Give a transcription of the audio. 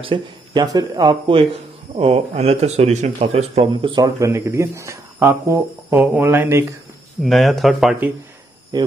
से, या फिर आपको एक अनदर सॉल्यूशन बताता हूँ इस प्रॉब्लम को सॉल्व करने के लिए। आपको ऑनलाइन एक नया थर्ड पार्टी।